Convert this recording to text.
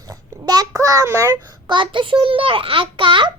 দেখো আমার কত সুন্দর আঁকা।